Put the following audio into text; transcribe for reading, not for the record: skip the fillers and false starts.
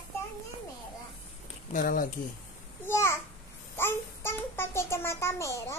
Matanya merah. Merah lagi. Ya, kan pakai kacamata merah.